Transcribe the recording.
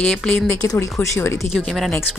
ये प्लेन देख के थोड़ी खुशी हो रही थी क्योंकि मेरा नेक्स्ट।